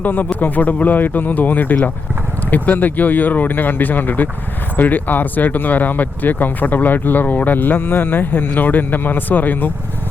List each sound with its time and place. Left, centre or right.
0.0 s speech: left